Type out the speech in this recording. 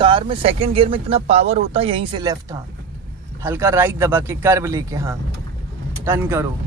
Car में second gear में इतना पावर होता है, यहीं से लेफ्ट, हाँ हल्का राइट दबा के कर्व लेके, हाँ टर्न करो।